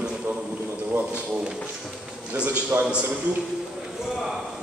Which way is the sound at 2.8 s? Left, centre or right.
Centre.